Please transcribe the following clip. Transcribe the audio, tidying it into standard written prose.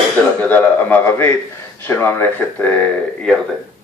של הגדה המערבית של ממלכת ירדן.